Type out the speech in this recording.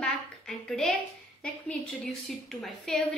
Back, and today let me introduce you to my favorite.